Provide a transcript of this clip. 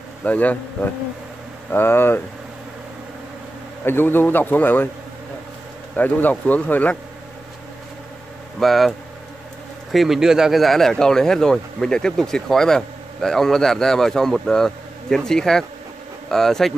Đây nhá. Đây. À, anh rũ dọc xuống phải không anh? Đấy, rũ dọc xuống hơi lắc. Và khi mình đưa ra cái giá để cầu này hết rồi, mình lại tiếp tục xịt khói vào để ong nó dạt ra vào cho một chiến sĩ khác xách.